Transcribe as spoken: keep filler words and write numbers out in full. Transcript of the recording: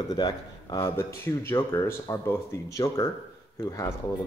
The deck, uh, the two Jokers are both the Joker, who has a little